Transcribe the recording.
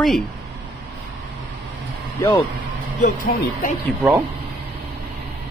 Free. Yo, Tony, thank you, bro.